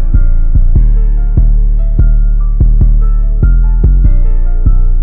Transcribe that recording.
(no speech)